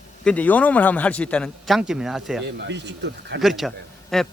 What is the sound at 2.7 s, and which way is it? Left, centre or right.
Speech, right.